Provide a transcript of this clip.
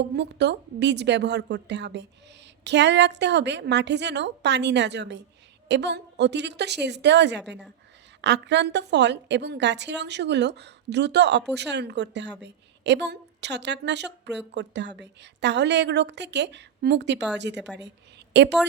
রোগমুক্ত বীজ ব্যবহার করতে হবে। খেয়াল রাখতে হবে মাঠে যেন পানি না জমে এবং অতিরিক্ত সেচ দেওয়া যাবে না। আক্রান্ত ফল এবং গাছের অংশগুলো দ্রুত অপসারণ করতে হবে এবং ছত্রাকনাশক প্রয়োগ করতে হবে, তাহলে এক রোগ থেকে মুক্তি পাওয়া যেতে পারে। এ।